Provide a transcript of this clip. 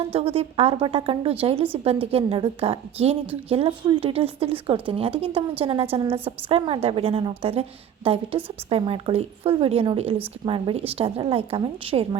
ತೂಗುದೀಪ್ ಆರ್ಭಟ ಕಂಡು ಜೈಲು ಸಿಬ್ಬಂದಿಗೆ ನಡುಕ. ಏನಿದು ಎಲ್ಲ ಫುಲ್ ಡೀಟೇಲ್ಸ್ ತಿಳಿಸ್ಕೊಡ್ತೀನಿ. ಅದಕ್ಕಿಂತ ಮುಂಚೆ ನನ್ನ ಚಾನಲ್ನ ಸಬ್ಸ್ಕ್ರೈಬ್ ಮಾಡದೆ ವಿಡಿಯೋನ ನೋಡ್ತಾ ಇದ್ದರೆ ದಯವಿಟ್ಟು ಸಬ್ಸ್ಕ್ರೈಬ್ ಮಾಡ್ಕೊಳ್ಳಿ. ಫುಲ್ ವಿಡಿಯೋ ನೋಡಿ, ಎಲ್ಲೂ ಸ್ಕಿಪ್ ಮಾಡಬೇಡಿ. ಇಷ್ಟ ಆದರೆ like, comment, share ಮಾಡಿ.